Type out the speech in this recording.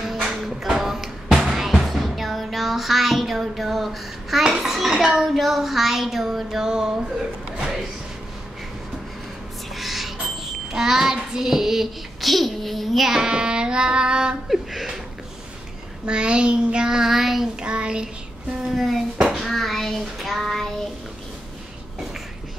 Go, hi do do, hi do do, hi si do do, hi do do. Gaji kingala, my guy, guy, my guy.